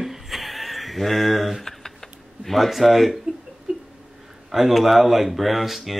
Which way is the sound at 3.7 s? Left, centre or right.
Right.